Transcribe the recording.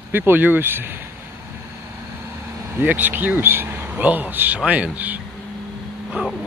People use the excuse, well, science.